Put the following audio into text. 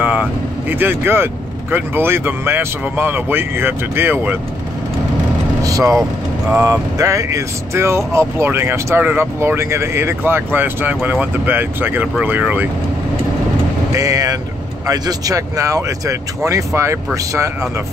He did good. Couldn't believe the massive amount of weight you have to deal with. So that is still uploading. I started uploading it at 8 o'clock last night when I went to bed because I get up really early. And I just checked now, it's at 25% on the